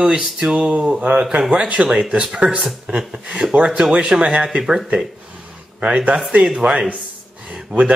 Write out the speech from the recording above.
Is to congratulate this person or to wish him a happy birthday, right? That's the advice. With